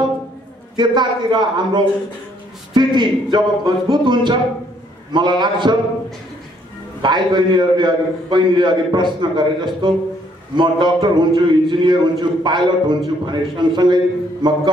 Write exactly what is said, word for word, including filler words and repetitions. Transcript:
त्यतातिर हाम्रो स्थिति जब मजबुत हुन्छ, मलाई लाग्छ भाइ बहिनीहरूले अघि बहिनीले अघि प्रश्न गरे जस्तो म डाक्टर हुन्छु, इन्जिनियर हुन्छु, पाइलट हुन्छु भने सँगसँगै म।